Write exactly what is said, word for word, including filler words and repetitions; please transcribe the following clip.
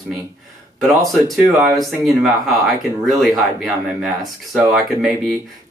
Me. But also, too, I was thinking about how I can really hide behind my mask. So I could maybe